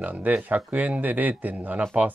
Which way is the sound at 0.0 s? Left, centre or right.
Right.